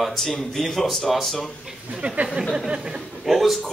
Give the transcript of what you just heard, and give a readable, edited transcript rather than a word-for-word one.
Team The Most Awesome. What was